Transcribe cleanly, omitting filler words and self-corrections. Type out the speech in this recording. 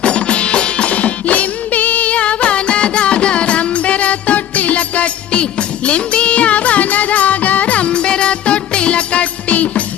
ಲಿಂಬಿಯ ವನದಾಗ ರಂಬೆರ ತೊಟ್ಟಿಲ ಕಟ್ಟಿ, ಲಿಂಬಿಯ ವನದಾಗ ರಂಬೆರ ತೊಟ್ಟಿಲ ಕಟ್ಟಿ.